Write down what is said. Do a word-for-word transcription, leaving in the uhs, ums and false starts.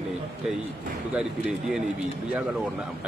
Ne tey lu gaa di delay D N A bi, lu yàgg la war na am.